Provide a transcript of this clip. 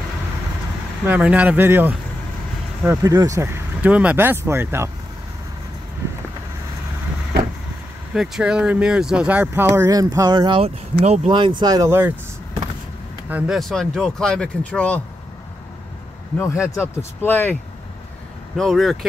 Remember, not a video or a producer. Doing my best for it though. Big trailer mirrors, those are power in, power out. No blind side alerts. On this one, dual climate control. No heads up display. No rear